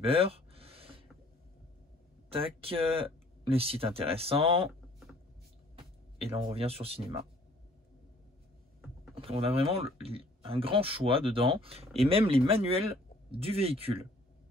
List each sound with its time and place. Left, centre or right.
0.0 s a sound: centre
2.2 s speech: centre
6.2 s speech: centre
9.1 s speech: centre